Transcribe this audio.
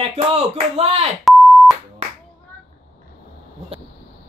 Go, good lad! What the?